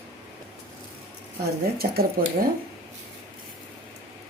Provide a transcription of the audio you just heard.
பாருங்கள், சர்க்கரை போடுறேன்.